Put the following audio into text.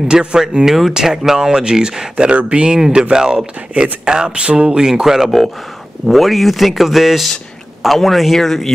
Different new technologies that are being developed. It's absolutely incredible. What do you think of this? I want to hear.